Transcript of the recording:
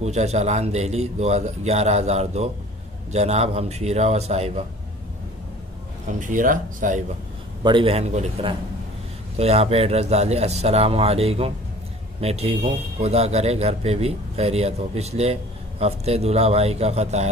कूचा चालान दिल्ली 11002। जनाब हमशीरा व साहिबा, हमशीरा साहिबा, बड़ी बहन को लिख रहा है। तो यहाँ पे एड्रेस डालिए। अस्सलाम वालेकुम, मैं ठीक हूँ, खुदा करे घर पे भी खैरियत हो। पिछले हफ्ते दूल्हा भाई का ख़त आया।